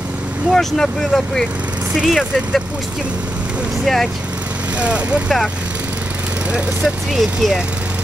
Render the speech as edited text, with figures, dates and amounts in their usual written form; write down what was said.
Можно было бы срезать, допустим, взять вот так соцветие.